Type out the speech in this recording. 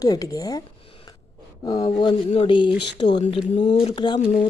ಒಂದು ನೋಡಿ ಇಷ್ಟು ಒಂದು 100 ಗ್ರಾಮ್.